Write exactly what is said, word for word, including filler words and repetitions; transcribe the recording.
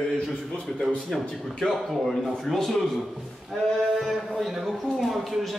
Et je suppose que tu as aussi un petit coup de cœur pour une influenceuse. Euh, oh, il y en a beaucoup moi, que j'aime.